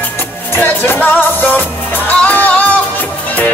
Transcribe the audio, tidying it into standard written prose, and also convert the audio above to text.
Let your love come out.